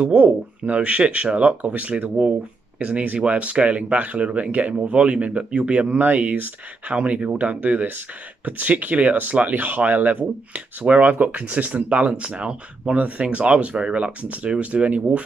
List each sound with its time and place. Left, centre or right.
0.0 s speech: right